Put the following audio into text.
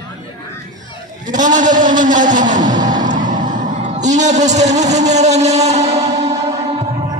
بھراواں دے دامن نہ تھیون۔ ایویں کشتیاں نہیں تھیندیاں رہندیاں۔